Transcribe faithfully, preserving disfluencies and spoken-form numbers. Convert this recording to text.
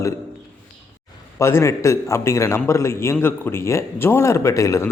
பதினெட்டு அப்படிங்கிற நம்பரில் இயங்கக்கூடிய ஜோலார்பேட்டையிலிருந்து.